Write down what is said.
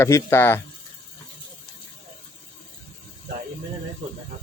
ระพริบตา จ่าเอ็มไม่ได้ไลฟ์สดนะครับ